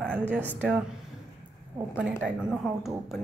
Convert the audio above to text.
I'll just open it. I don't know how to open.